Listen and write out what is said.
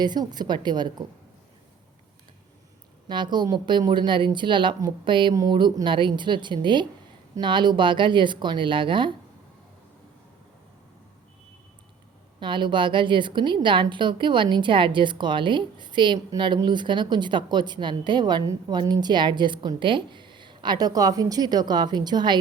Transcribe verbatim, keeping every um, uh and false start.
ఉక్సు పట్టి వరకు నాకు ముప్పై మూడున్నర ఇంచులు అలా ముప్పై మూడున్నర ఇంచులు వచ్చింది. నాలుగు భాగాలు చేసుకోండి ఇలాగా. నాలుగు భాగాలు చేసుకుని దాంట్లోకి one inch add చేసుకోవాలి. సేమ్ నడుము లూజ్ కన్నా కొంచెం తక్కువ వచ్చింది అంతే. One one inch add చేసుకుంటే అటు ఒక హాఫ్ ఇంచు ఇటు ఒక half inch height.